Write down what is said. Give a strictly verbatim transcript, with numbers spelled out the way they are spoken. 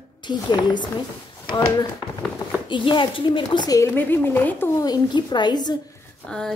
ठीक है ये इसमें। और ये एक्चुअली मेरे को सेल में भी मिले, तो इनकी प्राइस।